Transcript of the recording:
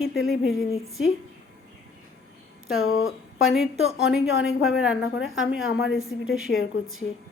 তেলে ভেজে নিচ্ছি। তো পনির তো অনেকে অনেকভাবে রান্না করে, আমি আমার রেসিপিটা শেয়ার করছি।